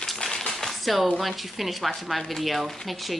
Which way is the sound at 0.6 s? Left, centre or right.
Centre.